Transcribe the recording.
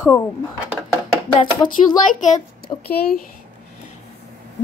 Home. That's what you like it, okay?